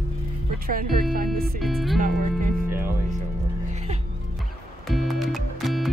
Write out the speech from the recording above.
We're trying to recline the seats. It's not working. Yeah, I don't think it's gonna work.